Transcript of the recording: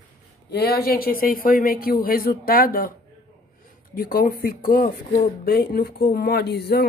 E aí, ó, gente, esse aí foi meio que o resultado, ó, de como ficou. Ficou bem, não ficou molezão.